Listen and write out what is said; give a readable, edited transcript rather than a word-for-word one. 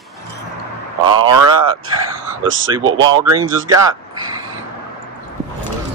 All right, let's see what Walgreens has got.